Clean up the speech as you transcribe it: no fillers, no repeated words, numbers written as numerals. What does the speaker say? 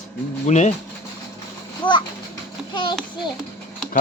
Bu ne? Bu. Peşi.